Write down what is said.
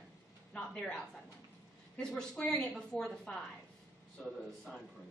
Not their outside one. Because we're squaring it before the 5. So the sine parenthesis.